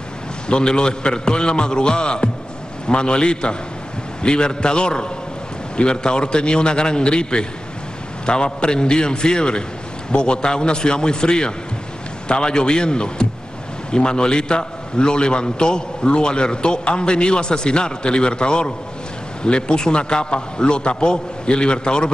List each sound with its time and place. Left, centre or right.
0.5 s a man's voice: left